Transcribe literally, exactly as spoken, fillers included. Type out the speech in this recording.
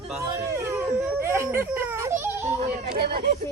বাঁ হাতে।